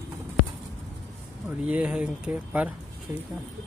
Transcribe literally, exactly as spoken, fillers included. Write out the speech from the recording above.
और ये है इनके पर, ठीक है।